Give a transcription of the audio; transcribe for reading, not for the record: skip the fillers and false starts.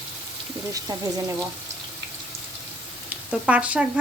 ইলিশটা ভেজে নেব। তো পাট শাক।